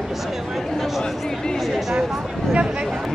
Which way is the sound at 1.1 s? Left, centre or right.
Centre.